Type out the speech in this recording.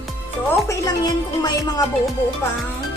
So, okay lang yan kung may mga buo-buo pa.